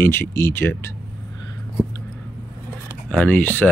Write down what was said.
Ancient Egypt. And it's